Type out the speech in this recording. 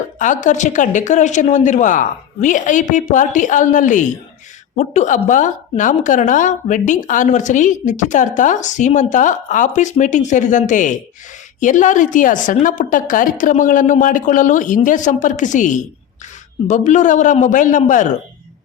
ಆಕರ್ಷಕ ಡೆಕೋರೇಷನ್ ಹೊಂದಿರುವ VIP party ಹಾಲ್ನಲ್ಲಿ ಹುಟ್ಟು ಹಬ್ಬ, ನಾಮಕರಣ, ವೆಡ್ಡಿಂಗ್ ಆನಿವರ್ಸರಿ, ನಿಶ್ಚಿತಾರ್ಥ, ಸೀಮಂತ, ಆಫೀಸ್ ಮೀಟಿಂಗ್ ಸೇರಿದಂತೆ ಎಲ್ಲ ರೀತಿಯ ಸಣ್ಣ ಪುಟ್ಟ ಕಾರ್ಯಕ್ರಮಗಳನ್ನು ಮಾಡಿಕೊಳ್ಳಲು ಇಂದೇ ಸಂಪರ್ಕಿಸಿ. ಬಬ್ಲೂರವರ ಮೊಬೈಲ್ ನಂಬರ್.